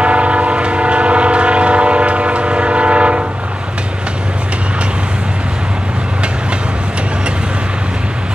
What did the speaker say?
(no speech)